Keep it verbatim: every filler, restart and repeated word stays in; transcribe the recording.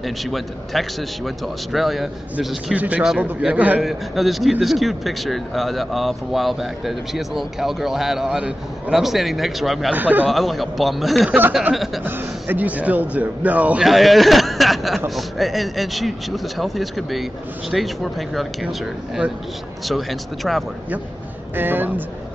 And she went to Texas. She went to Australia. There's this cute picture. She traveled the- yeah, go yeah, yeah, ahead. yeah. No, this cute, this cute picture uh, uh, from a while back that she has a little cowgirl hat on, and, and I'm standing next to her. I mean, I look like a, I look like a bum. And you Yeah. still do. No. Yeah, yeah. and, and, and she, she looks as healthy as could be. Stage four pancreatic cancer, and so hence the traveler. Yep. And.